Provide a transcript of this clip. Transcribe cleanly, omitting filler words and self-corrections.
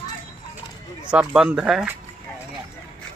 सब बंद है।